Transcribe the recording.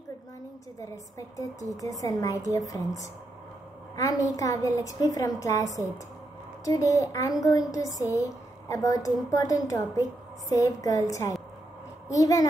Good morning to the respected teachers and my dear friends. I'm A. Kavya Lakshmi from class 8. Today I'm going to say about important topic, Save Girl Child. Even